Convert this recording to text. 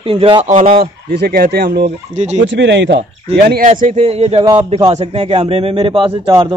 पिंजरा आला जिसे कहते हैं हम लोग, जी। कुछ भी नहीं था, यानी ऐसे ही थे। ये जगह आप दिखा सकते हैं कैमरे में, मेरे पास चार।